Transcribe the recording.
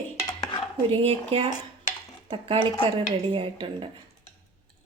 മുരിങ്ങയ്ക്ക തക്കാളിക്കറി റെഡിയായിട്ടുണ്ട്.